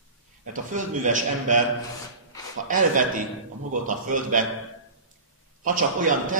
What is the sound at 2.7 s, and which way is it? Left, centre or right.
A man's voice, right.